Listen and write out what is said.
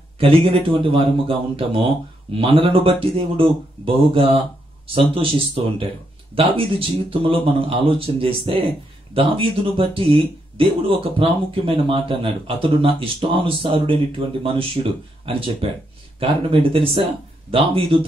కలిగినటువంటి వారముగా ఉంటామో మనలను బట్టి దేవుడు బహుగా సంతోషిస్తూ ఉంటాడు. దావీదు జీవితంలో మనం ఆలోచన చేస్తే దావీదును బట్టి దేవుడు ఒక ప్రాముఖ్యమైన మాట అన్నాడు. అతడు నా ఇష్టానుసారుడైనటువంటి మనుష్యుడు అని చెప్పాడు. కారణం ఏంటి తెలుసా? దావీదు